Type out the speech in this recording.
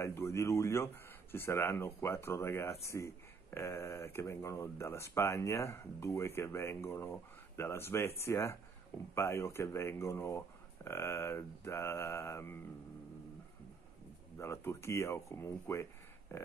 Il 2 di luglio ci saranno quattro ragazzi che vengono dalla Spagna, due che vengono dalla Svezia, un paio che vengono dalla Turchia o comunque.